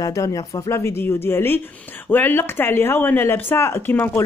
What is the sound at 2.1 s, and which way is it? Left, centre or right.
Speech, left.